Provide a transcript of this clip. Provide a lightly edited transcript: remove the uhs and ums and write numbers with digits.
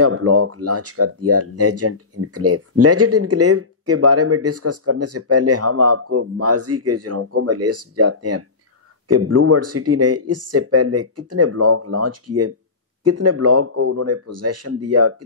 Block launch कर दिया, legend enclave. Legend enclave के बारे में डिस्कस करने से पहले हम आपको माजी के झरोखों में ले जाते हैं कि blue world city ने इससे पहले कितने ब्लॉक लॉन्च किए, कितने ब्लॉक को उन्होंने पोजेशन दिया।